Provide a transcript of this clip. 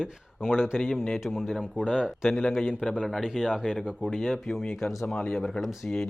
உங்களுக்கு தெரியும், நேற்று முன்தினம் கூட தென்னிலங்கையின் பிரபல நடிகையாக இருக்கக்கூடிய பியூமி கன்சமாலி அவர்களும் CID